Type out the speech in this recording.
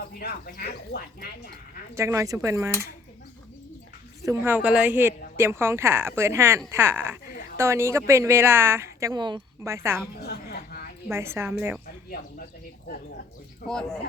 พี่น้องไปหาขวดหาหยาหา จักหน่อยซุมเพิ่นมา ซุมเฮาก็เลยเฮ็ดเตรียมของถ่าเปิดห้านถ่าตอนนี้ก็เป็นเวลาจักโมงบ่าย 3บ่าย 3แล้ว โคตร